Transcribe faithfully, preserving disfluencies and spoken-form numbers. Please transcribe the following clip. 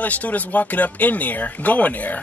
Students walking up in there, going there.